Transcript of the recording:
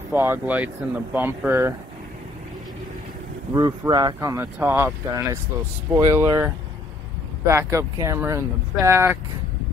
Fog lights in the bumper. Roof rack on the top. Got a nice little spoiler. Backup camera in the back.